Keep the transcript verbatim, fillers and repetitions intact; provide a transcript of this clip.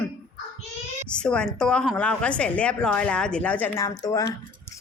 ส่วนตัวของเราก็เสร็จเรียบร้อยแล้ว เดี๋ยวเราจะนำตัว